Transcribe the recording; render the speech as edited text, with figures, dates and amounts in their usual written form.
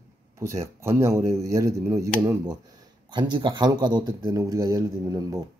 보세요. 건양을 예를 들면 이거는 뭐 관지가 간혹가다 어떨 때는 우리가 예를 들면은 뭐.